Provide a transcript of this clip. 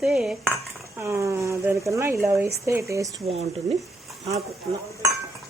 దానికన్నా ఇలా వేస్తే టేస్ట్ బాగుంటుంది నాకు.